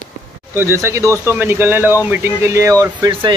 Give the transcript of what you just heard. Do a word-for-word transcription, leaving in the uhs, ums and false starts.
तो जैसा कि दोस्तों मैं निकलने लगा हूँ मीटिंग के लिए और फिर से।